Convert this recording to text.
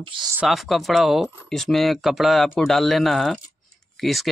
साफ कपड़ा हो, इसमें कपड़ा आपको डाल लेना है कि इसके।